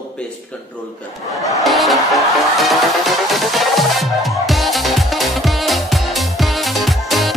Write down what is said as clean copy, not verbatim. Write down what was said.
Pest control कर।